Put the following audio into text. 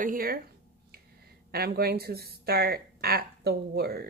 Here, and I'm going to start at the word.